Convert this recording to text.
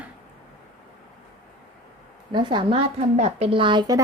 เราสามารถทำแบบเป็นลายก็ได้